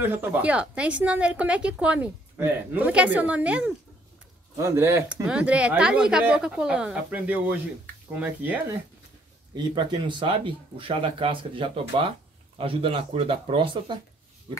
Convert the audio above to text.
Jatobá. Aqui, ó. Tá ensinando ele como é que come. É, como que é seu nome mesmo? André. André, tá ali com a boca colando. Aprendeu hoje como é que é, né? E pra quem não sabe, o chá da casca de jatobá ajuda na cura da próstata. E